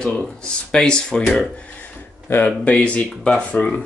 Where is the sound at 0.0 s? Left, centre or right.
Centre.